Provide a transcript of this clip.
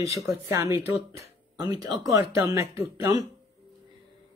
Sokat számított, amit akartam, megtudtam.